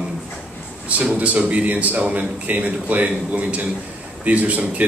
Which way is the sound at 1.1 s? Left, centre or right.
Right.